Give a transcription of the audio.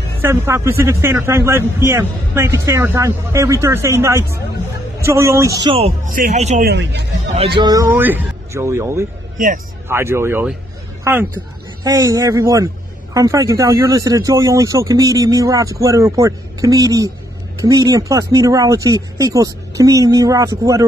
7 o'clock Pacific Standard Time, 11 p.m. Atlantic Standard Time, every Thursday night. Joey Only Show. Say hi, Joey Only. Hi, Joey Only. Joey Only? Yes. Hi, Joey Only. Hey, everyone. I'm Frank McDonald. You're listening to Joey Only Show, Comedian Meteorological Weather Report. Comedian plus meteorology equals comedian meteorological weather.